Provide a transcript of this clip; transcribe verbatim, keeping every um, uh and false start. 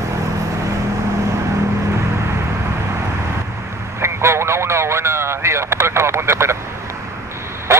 cinco uno uno, buenos días, próximo punto de espera.